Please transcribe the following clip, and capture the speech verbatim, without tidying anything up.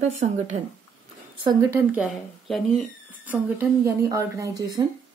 संगठन। संगठन क्या है, यानी संगठन यानी ऑर्गेनाइजेशन।